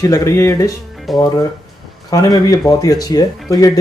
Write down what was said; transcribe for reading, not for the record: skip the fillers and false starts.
अच्छी लग रही है ये डिश और खाने में भी ये बहुत ही अच्छी है। तो ये।